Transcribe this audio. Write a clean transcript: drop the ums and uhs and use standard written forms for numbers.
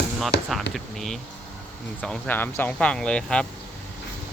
น็อต3จุดนี้ 1 2 3 2ฝั่งเลยครับ